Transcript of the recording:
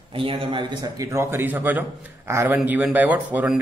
અહીંયા તમે આવી રીતે સર્કિટ ડ્રો કરી શકો છો. R1 given by what? 400.